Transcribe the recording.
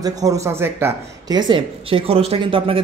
যে খরচ আছে একটা, ঠিক আছে, সেই খরচটা কিন্তু আপনাকে।